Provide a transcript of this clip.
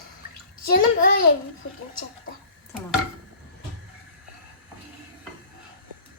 Canım öyle bir puding çekti. Tamam.